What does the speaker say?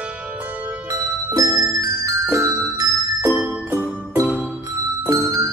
(no speech)